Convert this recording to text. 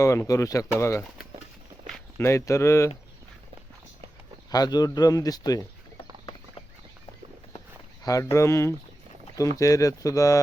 गव्हाण करू शकता बघा. नाहीतर हा जो ड्रम दिसतोय, हा ड्रम तुमच्या एरियात सुद्धा.